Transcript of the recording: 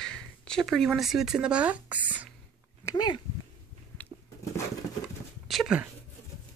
Chipper, do you want to see what's in the box? Come here. Chipper.